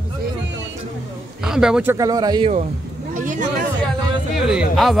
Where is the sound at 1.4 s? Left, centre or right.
Centre.